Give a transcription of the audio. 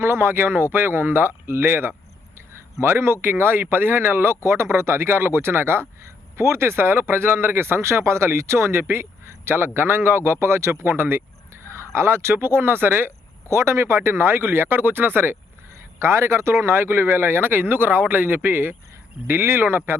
మాకేమన్నా ఉపయోగం ఉందా లేదా? మరి ముఖ్యంగా ఈ 15 నెలల్లో కూటమి ప్రభుత్వ అధికారులకు వచ్చినాక పూర్తి స్థాయిలో ప్రజలందరికీ సంక్షేమ పథకాలు ఇచ్చామని చెప్పి చాలా ఘనంగా గొప్పగా చెప్పుకుంటుంది. అలా చెప్పుకున్నా సరే కూటమి పార్టీ నాయకులు ఎక్కడికి వచ్చినా సరే కార్యకర్తలు నాయకులు వీళ్ళ వెనక ఎందుకు రావట్లేదని చెప్పి ఢిల్లీలో ఉన్న పెద్ద